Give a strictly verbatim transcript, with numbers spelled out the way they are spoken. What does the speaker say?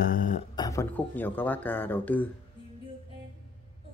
Phân khúc nhiều các bác đầu tư.